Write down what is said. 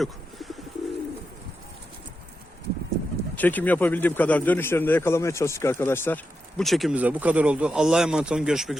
Yok. Çekim yapabildiğim kadar dönüşlerinde yakalamaya çalıştık arkadaşlar. Bu çekimimize bu kadar oldu. Allah'a emanet olun. Görüşmek üzere.